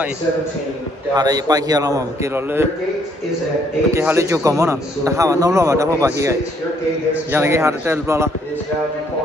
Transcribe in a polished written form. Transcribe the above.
ဟာရပိုက်ခီလောမကေလောလေကေဟာလေဂျိုကမနာတဟာနောလောဘာတဘောပါကီယန်ကေဟာတဲဘလာ။